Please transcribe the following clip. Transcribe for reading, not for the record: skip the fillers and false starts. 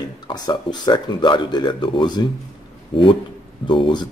O secundário dele é 12, o outro 12.